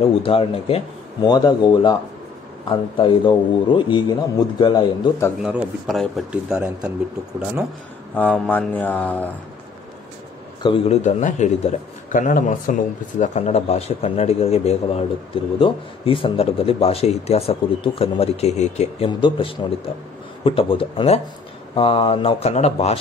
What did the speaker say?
ಉದಾಹರಣೆಗೆ ಮೋದಗೌಲ ಅಂತ ಇರೋ ಊರು ಈಗಿನ ಮುದ್ಗಲ ಎಂದು ತಜ್ಞರು ಅಭಿಪ್ರಾಯಪಟ್ಟಿದ್ದಾರೆ ಅಂತಂದ್ಬಿಟ್ಟು ಕೂಡ ಮಾನ್ಯ ಕವಿಗಳು ಇದನ್ನು ಹೇಳಿದ್ದಾರೆ. ಕನ್ನಡ ಮನಸ್ಸನ್ನು ರೂಪಿಸಿದ ಕನ್ನಡ ಭಾಷೆ ಕನ್ನಡಿಗರಿಗೆ ಬೇಗ ಹರಡುತ್ತಿರುವುದು. ಈ ಸಂದರ್ಭದಲ್ಲಿ ಭಾಷೆಯ ಇತಿಹಾಸ ಕುರಿತು ಕನುಮರಿಕೆ ಏಕೆ ಎಂಬುದು ಪ್ರಶ್ನೆ ಹುಟ್ಟಬಹುದು. ಅಂದರೆ ನಾವು ಕನ್ನಡ ಭಾಷೆ.